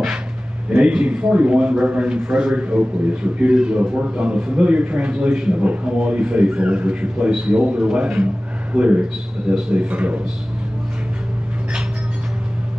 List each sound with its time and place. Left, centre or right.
0.7 s a man's voice: right